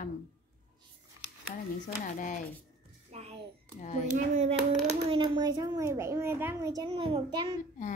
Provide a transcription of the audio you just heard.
Đó là những số nào đây? Đây. Rồi. 10, 20, 30, 40, 50, 60, 70, 80, 90, 100.